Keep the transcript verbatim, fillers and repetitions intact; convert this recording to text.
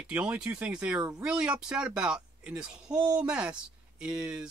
The only two things they are really upset about in this whole mess is